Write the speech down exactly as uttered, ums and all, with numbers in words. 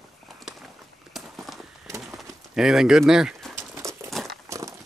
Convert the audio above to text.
Anything good in there?